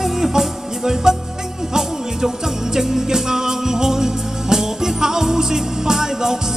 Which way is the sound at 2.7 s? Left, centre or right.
Centre.